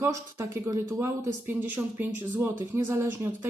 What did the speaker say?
Koszt takiego rytuału to jest 55 zł, niezależnie od tego,